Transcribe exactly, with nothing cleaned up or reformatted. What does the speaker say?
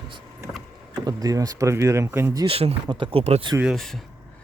Подивимось, перевіримо кондішн. Отако працює ось.